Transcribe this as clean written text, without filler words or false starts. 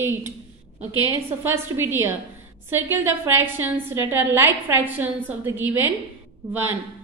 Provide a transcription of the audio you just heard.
8. Okay, so first bit here. Circle the fractions that are like fractions of the given one.